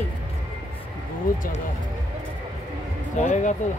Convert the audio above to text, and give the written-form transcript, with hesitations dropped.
बहुत ज़्यादा है, जाएगा तो।